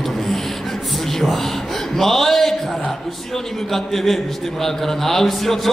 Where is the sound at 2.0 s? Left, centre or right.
Centre.